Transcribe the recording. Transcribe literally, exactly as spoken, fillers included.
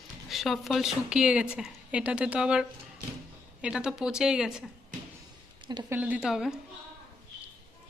সব ফল শুকিয়ে গেছে। এটাতে তো আবার, এটা তো পচেই গেছে, এটা ফেলে দিতে হবে।